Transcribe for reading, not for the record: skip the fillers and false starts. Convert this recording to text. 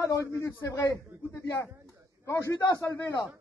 Dans une minute, c'est vrai. Écoutez bien. Quand Judas a levé là,